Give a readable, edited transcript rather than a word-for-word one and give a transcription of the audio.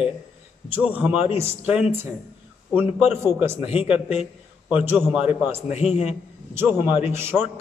जो हमारी स्ट्रेंथ्स हैं उन पर फोकस नहीं करते और जो हमारे पास नहीं है, जो हमारी शॉर्ट।